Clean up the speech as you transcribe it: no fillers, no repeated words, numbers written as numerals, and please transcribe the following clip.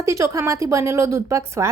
ચોખામાંથી બનેલો દૂધપાક સ્વાદ.